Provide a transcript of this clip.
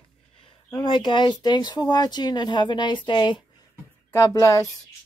Alright guys, thanks for watching and have a nice day. God bless.